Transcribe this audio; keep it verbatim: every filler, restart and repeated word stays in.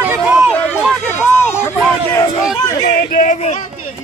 Work it, Paul! Work it, Paul! Come on, Devin! Come on, Devin!